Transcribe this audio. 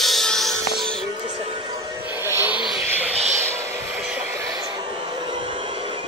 3 to 7. That's all you need to know. The shutdown is happening right now.